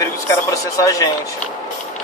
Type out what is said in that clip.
Perigo dos caras processar a gente.